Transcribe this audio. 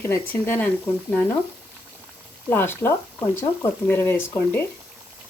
నచ్చిందని అనుకుంటున్నాను. లాస్ట్లో కొంచెం కొత్తిమీర వేసుకోండి.